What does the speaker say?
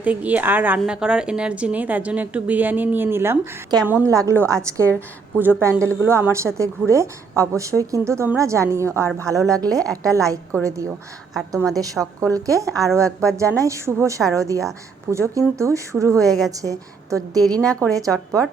গিয়ে আর রান্না করার এনার্জি নেই, তার জন্য একটু বিরিয়ানি নিয়ে নিলাম। কেমন লাগলো আজকের পুজো প্যান্ডেলগুলো আমার সাথে ঘুরে অবশ্যই কিন্তু তোমরা জানিও, আর ভালো লাগলে একটা লাইক করে দিও। আর তোমাদের সকলকে আরও একবার জানাই শুভ শারদীয়া। পুজো কিন্তু শুরু হয়ে গেছে, তো দেরি না করে চটপট।